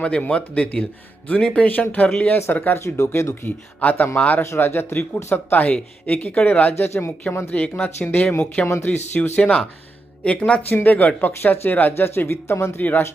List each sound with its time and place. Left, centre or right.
0.0 s speech: centre
2.7 s speech: left
3.4 s speech: left
4.4 s speech: left
6.7 s speech: left
7.5 s speech: left
8.6 s speech: left
8.9 s speech: left
10.2 s speech: left
10.7 s speech: left
11.3 s speech: left
12.0 s speech: left
12.8 s speech: left